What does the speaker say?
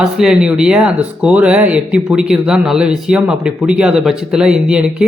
ஆஸ்திரேலிய அணியுடைய அந்த ஸ்கோரை எட்டி பிடிக்கிறது தான் நல்ல விஷயம். அப்படி பிடிக்காத பட்சத்தில் இந்திய அணிக்கு